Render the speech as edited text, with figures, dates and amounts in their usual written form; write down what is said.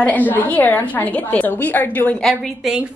By the end of the year, I'm trying to get there. So we are doing everything.